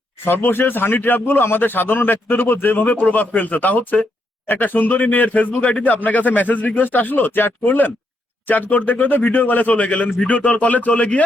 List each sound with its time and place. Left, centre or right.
0.3 s a man's voice: left
2.9 s speech: left